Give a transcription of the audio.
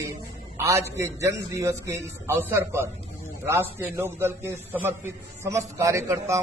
आज के जन्म दिवस के इस अवसर पर राष्ट्रीय लोकदल के समर्पित समस्त कार्यकर्ताओं।